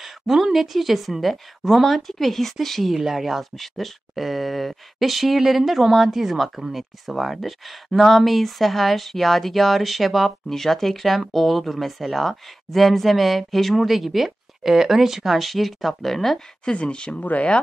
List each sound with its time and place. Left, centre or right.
0.0 s speech: centre
16.7 s speech: left
17.2 s speech: left